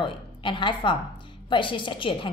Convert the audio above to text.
Nội and Hải Phòng. Vậy thì sẽ chuyển thành.